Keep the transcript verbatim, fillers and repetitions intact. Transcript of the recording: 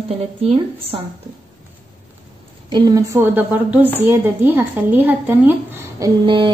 وتلاتين سنتي. اللي من فوق ده برضو الزيادة دي هخليها التانية.